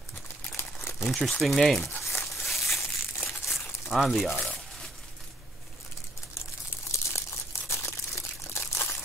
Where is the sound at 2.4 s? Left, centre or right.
Centre.